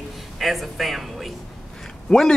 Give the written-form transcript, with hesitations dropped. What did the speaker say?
As a family. When do